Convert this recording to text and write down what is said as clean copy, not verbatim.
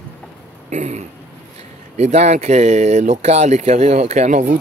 Ed anche locali che hanno avuto.